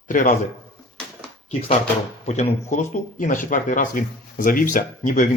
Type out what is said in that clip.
Три рази кікстартером потягнув в холосту, і на четвертий раз він завівся, ніби він.